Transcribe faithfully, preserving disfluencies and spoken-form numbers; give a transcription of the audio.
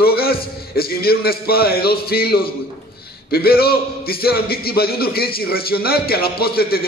Drogas esgrimieron una espada de dos filos, güey. Primero, dice, eran víctimas de una urgencia irracional que a la postre te